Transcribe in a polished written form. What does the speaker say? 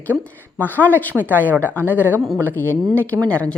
மகாலட்சுமி தாயாரோட அனுகிரகம் உங்களுக்கு என்றைக்குமே நிறைஞ்சு.